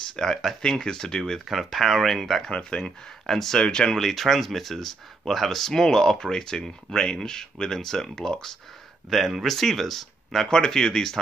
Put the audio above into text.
I think, is to do with kind of powering, that kind of thing. And so generally transmitters will have a smaller operating range within certain blocks than receivers. Now, quite a few of these